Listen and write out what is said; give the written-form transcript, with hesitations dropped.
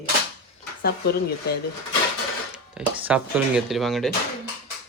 साफ करून घेता आधी. एक साफ करून घेतली बांगडे.